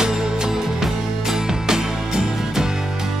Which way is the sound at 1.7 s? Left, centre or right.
Centre.